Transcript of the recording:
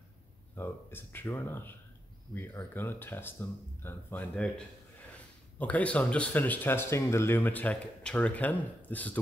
So is it true or not? We are going to test them and find out. Okay, so I'm just finished testing the Lumatek Turrican. This is the